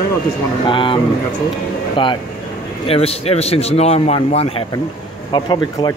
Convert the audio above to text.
But ever since 911 happened, I probably collected.